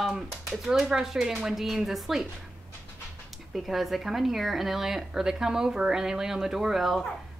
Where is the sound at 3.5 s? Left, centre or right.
Centre.